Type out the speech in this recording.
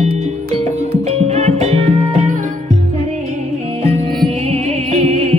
Aja jare.